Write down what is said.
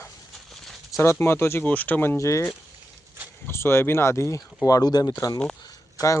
सर्वात महत्त्वाची गोष्ट म्हणजे सोयाबीन आधी वाढू द्या मित्रांनो. काय?